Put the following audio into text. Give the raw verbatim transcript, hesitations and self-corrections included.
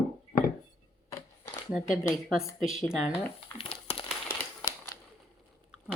ഇന്നത്തെ ബ്രേക്ക്ഫാസ്റ്റ് സ്പെഷ്യലാണ്.